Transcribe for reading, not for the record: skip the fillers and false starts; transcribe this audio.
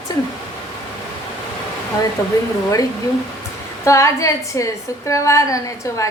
છે ને, હવે તો ભીંગડું વળી ગયું. તો આજે છે શુક્રવાર અને જો.